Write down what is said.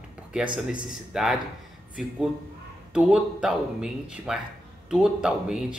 Porque essa necessidade ficou totalmente, mas totalmente.